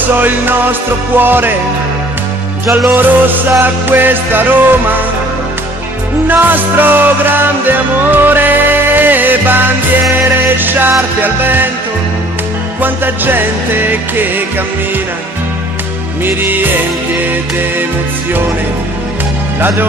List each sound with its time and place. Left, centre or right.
0.2 s music: right
2.9 s music: right
6.2 s music: right
12.8 s music: right
16.3 s music: right